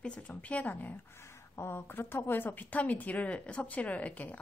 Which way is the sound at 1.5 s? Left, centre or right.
Left.